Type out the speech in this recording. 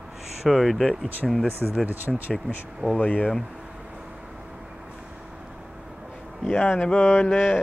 Şöyle içinde sizler için çekmiş olayım. Yani böyle.